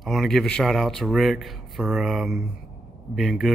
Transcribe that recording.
I want to give a shout out to Rick for being good.